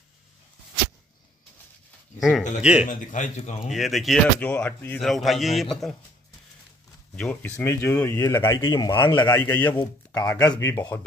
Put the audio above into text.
ये मैं दिखाई चुका हूँ। ये देखिए, जो इधर उठाइए ये पतंग, जो इसमें जो ये लगाई गई है, मांग लगाई गई है, वो कागज भी बहुत।